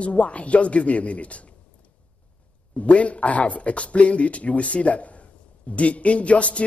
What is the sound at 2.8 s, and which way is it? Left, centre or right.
A woman's voice, left.